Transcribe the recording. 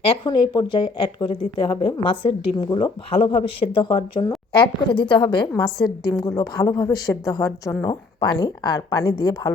এখন এই পর্যায়ে অ্যাড করে দিতে হবে মাছের ডিমগুলো ভালোভাবে সেদ্ধ হওয়ার জন্য। অ্যাড করে দিতে হবে মাছের ডিমগুলো ভালোভাবে সেদ্ধ হওয়ার জন্য পানি, আর পানি দিয়ে ভালো।